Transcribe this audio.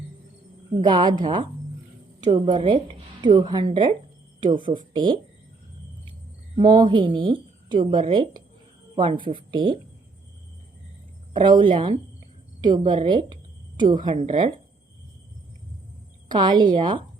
Gadha tuber rate 200 250. Mohini tuber rate 150. Raulan tuber rate 200. Kaliya.